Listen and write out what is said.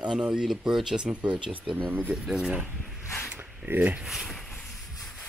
I don't really purchase, me purchase them, yeah, me get them, yeah. Yeah.